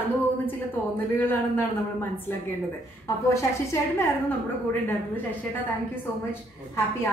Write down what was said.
പോകുന്ന ചില തോന്നലുകളാണെന്നാണ് നമ്മൾ മനസ്സിലാക്കേണ്ടത്. അപ്പോൾ ശശി ചേട്ടനായിരുന്നു നമ്മുടെ കൂടെ ഉണ്ടായിരുന്നത്. ശശി ചേട്ടാ, thank you so much. Happy.